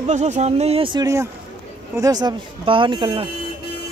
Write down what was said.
बस वो सामने ही है सीढ़ियाँ, उधर सब बाहर निकलना।